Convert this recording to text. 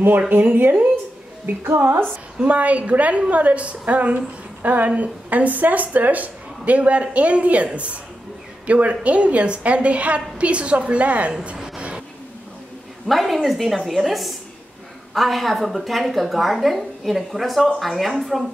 More Indians, because my grandmother's ancestors, they were Indians. They were Indians and they had pieces of land. My name is Dina Veeris. I have a botanical garden in Curacao. I am from